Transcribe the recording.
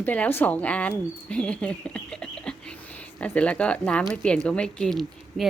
ไปแล้วสองอัน แล้วเสร็จแล้วก็น้ำไม่เปลี่ยนก็ไม่กินเนี่ย